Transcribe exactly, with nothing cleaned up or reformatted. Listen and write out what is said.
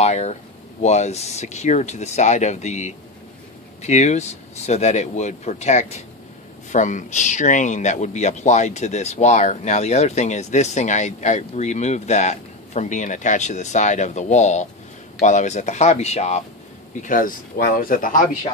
Wire was secured to the side of the fuse so that it would protect from strain that would be applied to this wire. Now the other thing is this thing, I, I removed that from being attached to the side of the wall while I was at the hobby shop, because while I was at the hobby shop